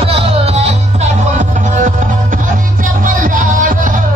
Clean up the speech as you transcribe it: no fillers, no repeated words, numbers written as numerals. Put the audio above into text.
आईचा डोंगर, नदीच्या पल्याड.